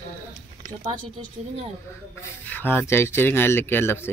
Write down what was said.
Fa cha steering oil लेके लफ्ज।